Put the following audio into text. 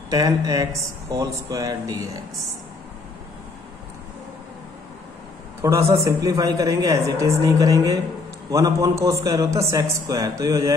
Tan x whole square dx। थोड़ा सा simplify करेंगे, as it is नहीं करेंगे। 1 upon cos square होता है सेक्स स्क्वायर, तो ये हो जाएगा।